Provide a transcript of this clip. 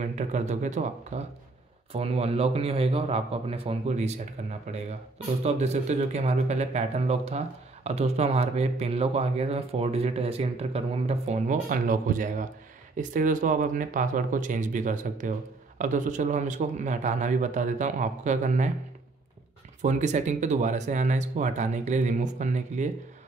Enter कर दोगे तो आपका फ़ोन वो अनलॉक नहीं होएगा और आपको अपने फ़ोन को रीसेट करना पड़ेगा। तो दोस्तों आप देख सकते हो जो कि हमारे पे पहले पैटर्न लॉक था, अब दोस्तों हमारे पे पिन लॉक आ गया। तो मैं 4 डिजिट ऐसे एंटर करूँगा, मेरा फ़ोन वो अनलॉक हो जाएगा। इस तरह दोस्तों आप अपने पासवर्ड को चेंज भी कर सकते हो। अब दोस्तों चलो हम इसको मैं हटाना भी बता देता हूँ। आपको क्या करना है, फ़ोन की सेटिंग पे दोबारा से आना है इसको हटाने के लिए, रिमूव करने के लिए।